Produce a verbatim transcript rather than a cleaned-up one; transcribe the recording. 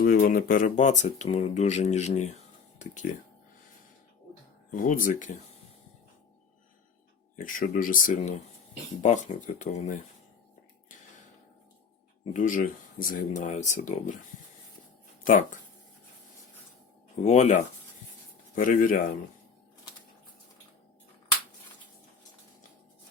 Не перебацать, тому дуже ніжні такі гудзики. Якщо дуже сильно бахнути, то вони дуже згинаються добре. Так. Вуаля. Перевіряємо.